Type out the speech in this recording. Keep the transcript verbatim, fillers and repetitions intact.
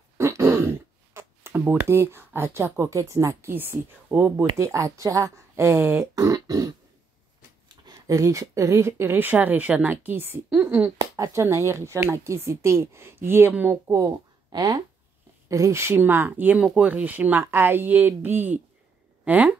Beauté atya Coquette na kisi, o Beauté atya eh, Richard Richa na kisi. mm-mm. Atya na ye Richard na kisi te, ye moko, eh? Rishima, ye moko Rishima ayebi, eh?